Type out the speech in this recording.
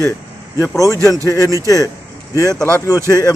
જે પ્રોવિઝન છે એ નીચે જે તલાટીઓ છે.